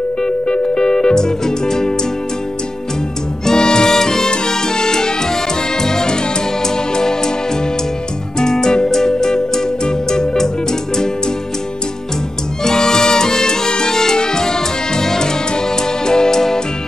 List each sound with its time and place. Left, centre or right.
0.5 s music: left
3.4 s music: left
8.4 s music: left
12.6 s music: left